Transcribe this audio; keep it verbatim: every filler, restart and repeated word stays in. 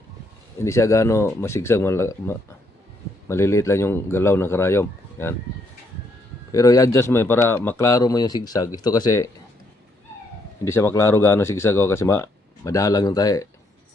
Hindi siya gaano masigsag, mal- ma- maliliit lang yung galaw ng karayom. Yan. Pero i-adjust mo yun para maklaro mo yung sigsag. Ito kasi hindi siya maklaro gaano sigsag oh, kasi ma madalang yung tahi.